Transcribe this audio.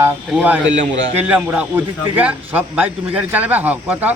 খোয়াই, তেলিয়ামুড়া, ওই দিক থেকে সব ভাই তুমি গাড়ি চালাবে, হ্যাঁ কত।